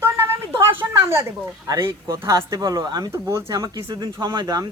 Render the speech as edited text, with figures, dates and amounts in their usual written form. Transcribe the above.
তোর নামে আমি ধর্ষণ মামলা দেব। আরে কথা আসতে বলো, আমি তো বলছি আমার কিছুদিন সময় দাও, আমি।